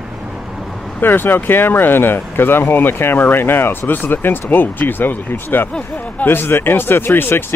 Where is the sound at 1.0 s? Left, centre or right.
Left.